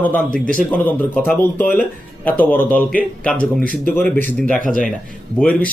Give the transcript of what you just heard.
গণতান্ত্রিক দেশের গণতন্ত্রের কথা বলতে হলে এত বড় দলকে কার্যক্রম নিষিদ্ধ করে বেশি দিন রাখা যায় না। বইয়ের।